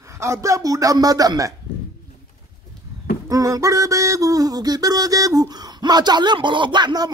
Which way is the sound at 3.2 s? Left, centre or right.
Right.